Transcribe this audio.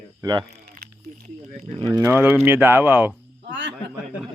เหรอ เนาะโดนเมียด่าเปล่า ไม่ไม่